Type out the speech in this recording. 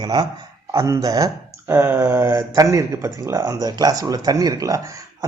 அந்த தண்ணி இருக்குது பார்த்தீங்களா, அந்த கிளாஸில் உள்ள தண்ணி இருக்குல்ல.